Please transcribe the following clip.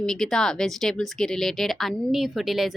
మిగతా వెజిటేబుల్స్కి రిలేటెడ్ అన్ని ఫెర్టిలైజర్స్.